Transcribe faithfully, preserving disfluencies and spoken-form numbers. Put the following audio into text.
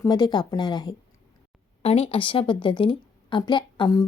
मध्ये कापणार आहे आणि अशा पद्धतीने आपल्या आंबे.